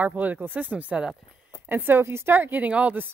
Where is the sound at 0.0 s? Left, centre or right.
Right.